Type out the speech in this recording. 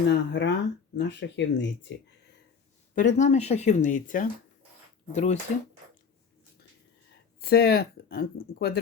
Гра на шахівниці. Перед нами шахівниця, друзі. Це квадрат.